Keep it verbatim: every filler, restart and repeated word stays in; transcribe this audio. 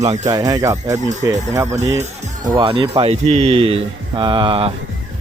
ำลังใจให้กับแอดมินเพจนะครับ วันนี้เมื่อวานนี้ไปที่ อ่า